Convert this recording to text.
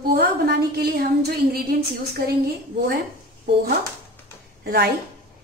पोहा बनाने के लिए हम जो इंग्रेडिएंट्स यूज करेंगे वो है पोहा, राई,